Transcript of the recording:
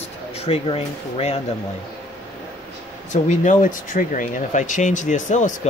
Triggering randomly. So we know it's triggering, and if I change the oscilloscope,